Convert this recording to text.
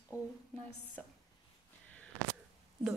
Ou nação.